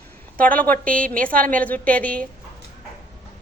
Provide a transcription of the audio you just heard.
తొడలు కొట్టి మీసాల మీద చుట్టేది.